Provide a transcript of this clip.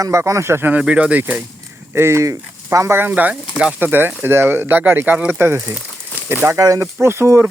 বা কনস্ট্রাকশনের ভিডিও দেখাই। এই পাম বাগানটায় গাছটাতে এই যে ডাকাড়ি কাটতেছে, এই ডাকাড়ি কিন্তু প্রচুর।